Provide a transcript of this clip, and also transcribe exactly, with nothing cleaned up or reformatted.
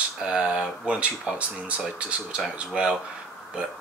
uh, one or two parts on the inside to sort out as well, but